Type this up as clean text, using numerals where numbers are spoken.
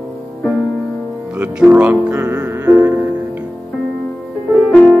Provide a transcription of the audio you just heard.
The drunkard.